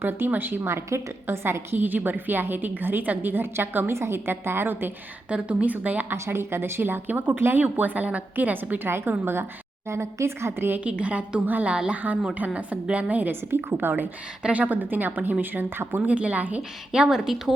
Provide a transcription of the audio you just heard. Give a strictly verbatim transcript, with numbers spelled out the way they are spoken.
अप्रतिम अशी मार्केट सारखी ही जी बर्फी आहे ती घरीच अगदी घरच्या कमी साहित्यात तयार होते. तर तुम्हीसुद्धा या आषाढी एकादशीला किंवा कुठल्याही उपवासाला नक्की रेसिपी ट्राय करून बघा. मला नक्कीच खात्री आहे की घरात तुम्हाला लहान मोठ्यांना सगळ्यांना ही रेसिपी खूप आवडेल. तर अशा पद्धतीने आपण हे मिश्रण थापून घेतलेलं आहे. यावरती थोडं.